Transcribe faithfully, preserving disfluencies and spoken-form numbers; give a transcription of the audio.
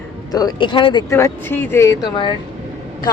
তো এখানে দেখতে পাচ্ছি যে তোমার।